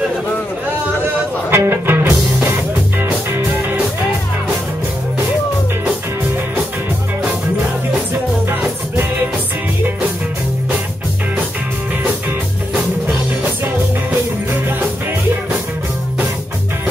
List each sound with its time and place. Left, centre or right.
1.5 s music: right
8.5 s music: right